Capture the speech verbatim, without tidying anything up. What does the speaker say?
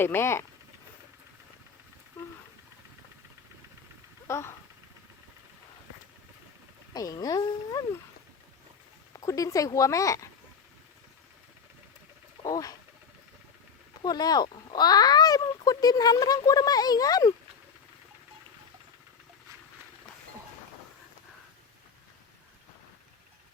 แม่ เออ ไอ้เงิน ขุดดินใส่หัวแม่ โอ้ย พูดแล้วว้ายมึงขุดดินหันมาทางกูทำไมไอ้เงิน